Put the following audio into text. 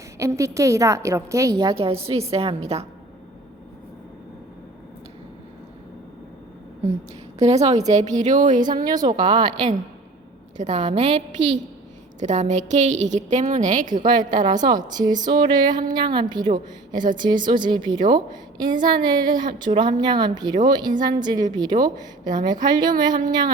NPK다 이렇게 이야기할 수 있어야 합니다. 그래서 이제 비료의 3요소가 N, 그 다음에 P, 그 다음에 K이기 때문에 그거에 따라서 질소를 함량한 비료, 그래서 질소질 비료, 인산을 주로 함량한 비료, 인산질 비료, 그 다음에 칼륨을 함량한